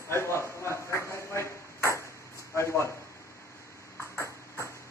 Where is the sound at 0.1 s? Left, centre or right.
Left.